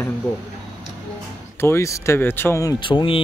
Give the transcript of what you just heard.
행복. 도이스텝의 총 종이.